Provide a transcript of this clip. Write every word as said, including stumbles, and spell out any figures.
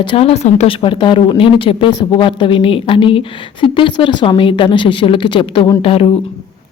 చాలా సంతోషపడతారు నేను చెప్పే శుభవార్త విని అని సిద్ధేశ్వర స్వామి తన శిష్యులకి చెప్తూ ఉంటారు.